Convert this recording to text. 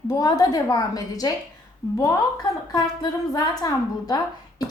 Boğa'da devam edecek. Boğa kartlarım zaten burada.